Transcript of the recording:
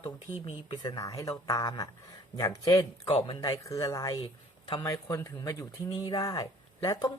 ตรงที่มีปริศนาให้เราตามอ่ะ อย่างเช่นเกาะบันไดคืออะไร ทำไมคนถึงมาอยู่ที่นี่ได้ และต้น